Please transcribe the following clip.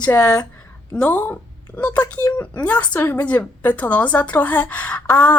No takie miasto już będzie betonoza trochę, a